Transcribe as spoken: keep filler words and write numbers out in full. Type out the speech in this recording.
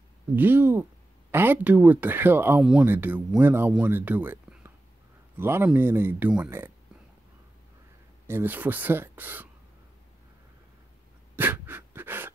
You, I do what the hell I wanna do when I wanna do it. A lot of men ain't doing that. And it's for sex.